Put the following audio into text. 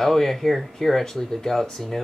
Oh yeah, here actually the Galaxy Note.